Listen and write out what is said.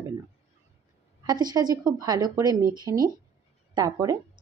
না। হাতের সাহায্যে খুব ভালো করে মেখে নিয়ে তারপরে।